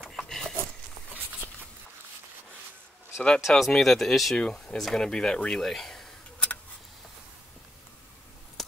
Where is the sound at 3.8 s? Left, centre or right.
Centre.